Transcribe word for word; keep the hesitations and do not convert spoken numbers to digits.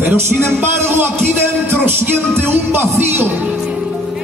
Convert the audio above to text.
Pero sin embargo aquí dentro siente un vacío.